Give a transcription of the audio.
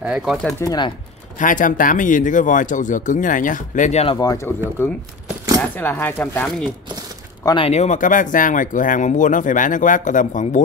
Đấy, có chân chiếc như này. 280.000 thì cái vòi chậu rửa cứng như này nhá. Lên cho em là vòi chậu rửa cứng. Giá sẽ là 280.000. Con này nếu mà các bác ra ngoài cửa hàng mà mua nó phải bán cho các bác có tầm khoảng.